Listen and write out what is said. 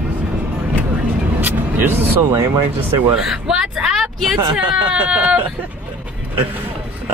Yours is so lame, why don't you just say what up? What's up, YouTube?